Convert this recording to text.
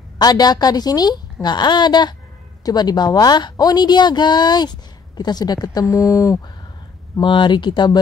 Adakah di sini? Nggak ada. Coba di bawah. Oh, ini dia guys. Kita sudah ketemu. Mari kita.